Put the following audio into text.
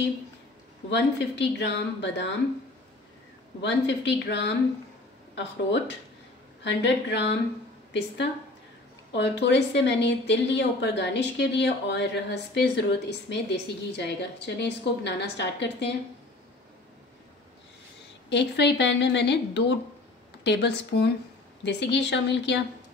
150 ग्राम बादाम, 150 ग्राम अखरोट, 100 ग्राम पिस्ता और थोड़े से मैंने तिल लिया ऊपर गार्निश के लिए और हस्बे ज़रूरत इसमें देसी घी जाएगा। चलें इसको बनाना स्टार्ट करते हैं। एक फ्राई पैन में मैंने 2 टेबलस्पून देसी घी शामिल किया।